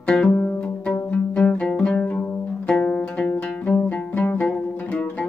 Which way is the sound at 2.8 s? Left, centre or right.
Left.